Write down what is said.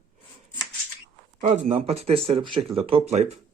Ardından patatesleri bu şekilde toplayıp